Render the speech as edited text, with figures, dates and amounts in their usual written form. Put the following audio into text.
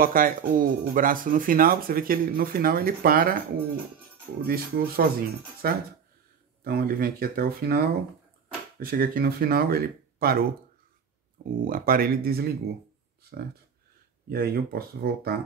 Colocar o braço no final, você vê que ele, no final ele para o disco sozinho, certo? Então ele vem aqui até o final, eu chego aqui no final, ele parou, o aparelho desligou, certo? E aí eu posso voltar.